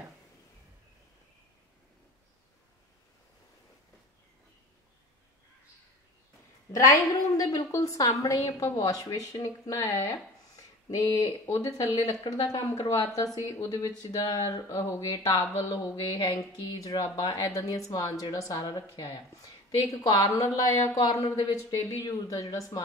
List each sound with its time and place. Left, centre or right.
6.7 s a woman's voice: left
11.4 s speech: left
11.7 s a woman's voice: left